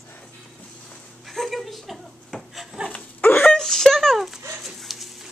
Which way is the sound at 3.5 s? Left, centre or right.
Centre.